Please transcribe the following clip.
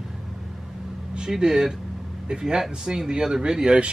She did, if you hadn't seen the other video,